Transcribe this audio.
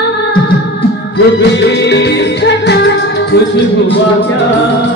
कुछ हुआ क्या?